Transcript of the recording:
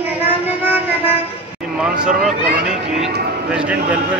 Mansarovar colony की resident welfare.